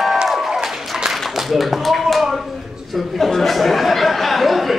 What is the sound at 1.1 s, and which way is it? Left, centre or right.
Clapping, centre.